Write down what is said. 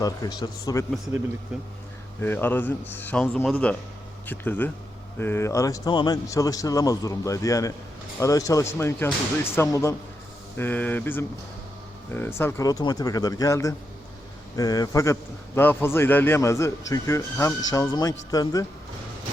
Arkadaşlar, stop etmesiyle birlikte aracın şanzımanı da kilitledi. Araç tamamen çalıştırılamaz durumdaydı. Yani araç çalıştırma imkansızdı. İstanbul'dan bizim Selkara Otomotiv'e kadar geldi. Fakat daha fazla ilerleyemezdi. Çünkü hem şanzıman kilitlendi.